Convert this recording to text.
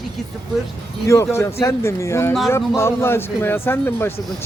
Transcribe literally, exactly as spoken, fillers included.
iki sıfır yedi dört bir. Yok canım, sen de mi ya? Bunlar Yapma Allah aşkına ya. Sen de mi başladın?